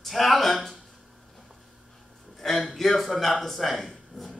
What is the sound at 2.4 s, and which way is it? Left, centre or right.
A man's voice, centre.